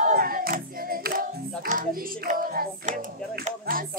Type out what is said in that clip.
La Biblia dice: ¿con qué limpiará el joven su